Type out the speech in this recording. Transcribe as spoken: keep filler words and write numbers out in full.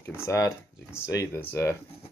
Inside, as you can see, there's a